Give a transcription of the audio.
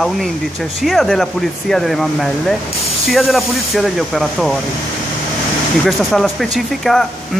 Un indice sia della pulizia delle mammelle sia della pulizia degli operatori. In questa stalla specifica.